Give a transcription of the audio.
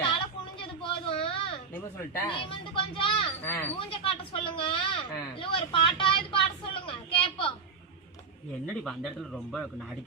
தலை குனிஞ்சது போதும். நிமிர சொல்லிட்டா? நீ வந்து கொஞ்சம் மூஞ்ச காட்ட சொல்லுங்க. இல்ல ஒரு பாட்டாவது பாட சொல்லுங்க, கேப்போம். என்னடி அந்த இடத்துல ரொம்ப நடி.